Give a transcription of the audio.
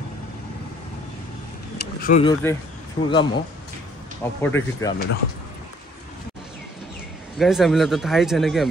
सो यो चाहिँ सुर्गाम हो। अब फोटो खिच्यो हामीहरू। गाइस, हामीलाई त थाहै छैन कि।